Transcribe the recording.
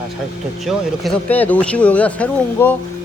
잘 붙었죠? 이렇게 해서 빼 놓으시고 여기다 새로운 거.